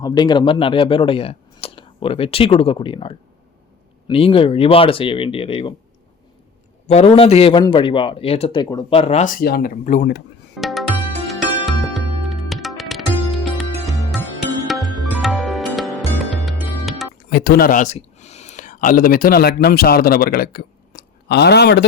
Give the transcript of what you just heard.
அப்படிங்கிற மாதிரி நிறைய பேருடைய ஒரு வெற்றி கொடுக்கக்கூடிய நாள். நீங்கள் வழிபாடு செய்ய வேண்டிய தெய்வம் வருணதேவன் வழிபாடு ஏற்றத்தை கொடுப்பார். ராசியா நிறம் ப்ளூ நிறம். மிதுன ராசி அல்லது மிதுன லக்னம் சார்ந்த நபர்களுக்கு 6ஆம் இடத்துக்கு